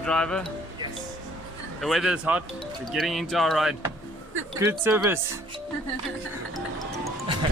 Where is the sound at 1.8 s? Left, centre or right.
Centre.